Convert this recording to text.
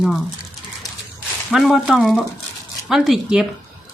น้อง มันบ่ต้อง มันสิเจ็บ